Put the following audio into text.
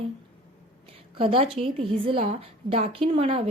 कदाचित हिजला डाकीण म्हणावे.